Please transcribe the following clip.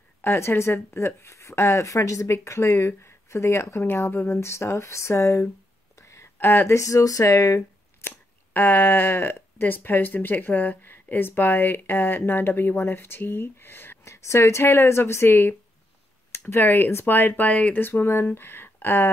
Taylor said that French is a big clue for the upcoming album and stuff. So this is also, this post in particular is by 9W1FT. So Taylor is obviously very inspired by this woman.